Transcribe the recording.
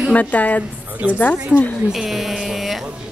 מתי את ידעת?